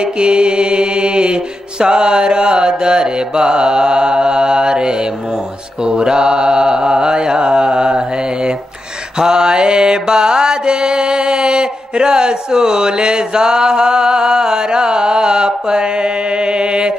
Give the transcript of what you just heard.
की सारा दरबार मुस्कुराया है। हाय बादे रसूल ज़हरा पर।